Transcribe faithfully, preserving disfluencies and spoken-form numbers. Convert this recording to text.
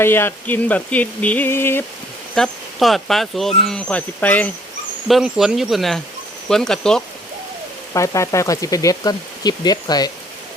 อยากกินแบบพริกดิบกับทอดปลาสมข่อยสิไป เบิ่งฝนอยู่พุ่นนะฝนกระตก ไปไปไปข่อยสิไปเด็ดก่อนคลิปเด็ดข่อย